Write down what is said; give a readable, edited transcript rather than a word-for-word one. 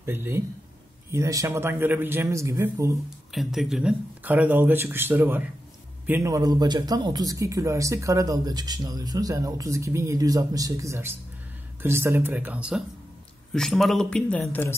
Belleğin. Yine şemadan görebileceğimiz gibi bu entegrenin kare dalga çıkışları var. 1 numaralı bacaktan 32 kHz'lik kare dalga çıkışını alıyorsunuz. Yani 32.768 Hz kristalin frekansı. 3 numaralı pin de enteresan.